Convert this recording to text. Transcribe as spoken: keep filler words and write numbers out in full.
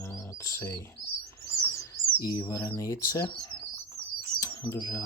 Цей і варене яйце. Дуже.